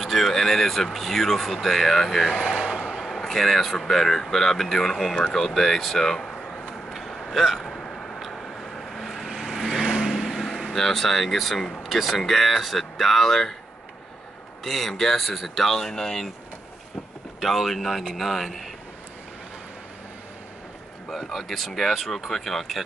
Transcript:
Do, and it is a beautiful day out here. I can't ask for better, but I've been doing homework all day, so yeah. Now it's time to get some gas, $1. Damn, gas is $1.09, $1.99. But I'll get some gas real quick and I'll catch.